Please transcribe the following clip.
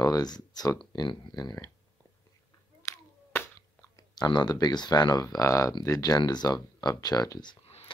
All those sort. Anyway, I'm not the biggest fan of the agendas of churches.